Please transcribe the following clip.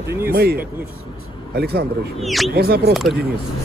Мы... Денис, как отчество? Александрович, можно просто Денис.